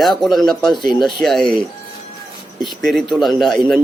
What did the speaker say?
Kaya ko lang napansin na siya ay espiritu lang na.